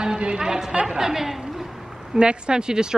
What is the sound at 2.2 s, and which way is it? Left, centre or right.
Speech, right.